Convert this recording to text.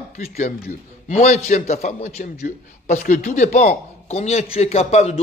Plus tu aimes Dieu. Moins tu aimes ta femme, moins tu aimes Dieu. Parce que tout dépend combien tu es capable de